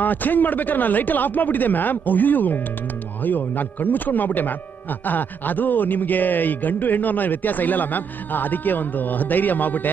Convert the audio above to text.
Change ಮಾಡ್ಬೇಕಾದ್ರೆ ನಾನು ಲೈಟಲ್ಲಿ of ಮಾಡ್ಬಿಟ್ಟಿದ್ದೆ ma'am. ಅಯ್ಯೋ ಅಯ್ಯೋ, ನಾನು ಕಣ್ಣು ಮುಚ್ಕೊಂಡು ಮಾಡ್ಬಿಟ್ಟೆ ಮ್ಯಾಮ್. ಅದು ನಿಮಗೆ ಈ ಗಂಡು ಹೆಣ್ಣು ಅನ್ನೋ ವ್ಯತ್ಯಾಸ ಇಲ್ಲಲ್ಲ ಮ್ಯಾಮ್, ಅದಕ್ಕೆ ಒಂದು ಧೈರ್ಯ ಮಾಡ್ಬಿಟ್ಟೆ.